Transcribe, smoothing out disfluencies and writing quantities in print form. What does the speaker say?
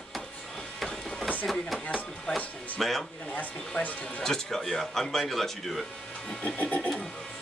Assume you're going to ask me questions. Ma'am? You're going to ask me questions. Just a couple, yeah. I'm going to let you do it.